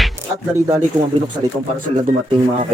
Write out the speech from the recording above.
At dali-dali ko nga binuksan itong parcel na dumating, mga.